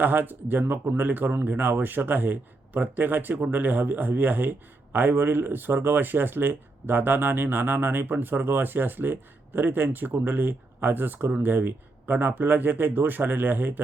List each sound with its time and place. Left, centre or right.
0.0 s a man's voice: right